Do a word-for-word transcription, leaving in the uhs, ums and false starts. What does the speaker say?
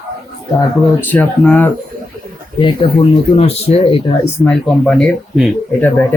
তারপরে হচ্ছে আপনার এই একটা ফোন নতুন আসছে, এটা ইসমাইল কোম্পানির। হুম। এটা ব্যাটারি।